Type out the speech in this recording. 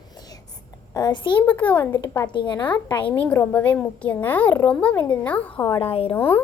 சீம்புக்கு வந்துட்டு பார்த்திங்கன்னா டைமிங் ரொம்பவே முக்கியங்க. ரொம்ப வெந்ததுன்னா ஹார்டாயிரும்.